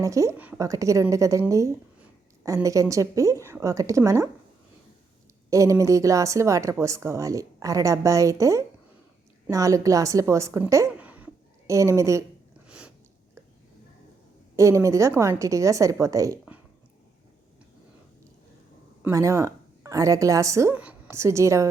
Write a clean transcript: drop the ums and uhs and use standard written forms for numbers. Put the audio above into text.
మనకి 1కి 2 కదండి, అందుకని చెప్పి ఒకటికి మనం 8 గ్లాసులు వాటర్ పోసుకోవాలి. అర డబ్బా అయితే 4 గ్లాసులు పోసుకుంటే 8గా క్వాంటిటీగా సరిపోతాయి. మనం అర గ్లాసు సుజీ రవ్వ.